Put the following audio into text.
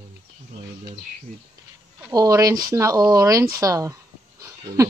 Rider shade. Orange na orange ah. Kulang.